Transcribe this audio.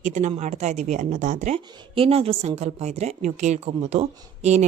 ಇದನ್ನು ಮಾಡ್ತಾ ಇದ್ದೀವಿ ಅನ್ನೋದಾದರೆ, ಏನಾದರೂ ಸಂಕಲ್ಪ ಇದ್ದರೆ ನೀವು ಕೇಳ್ಕೊಬೋದು. ಏನು.